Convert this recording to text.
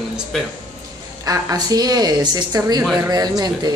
En espera. Así es, es terrible realmente.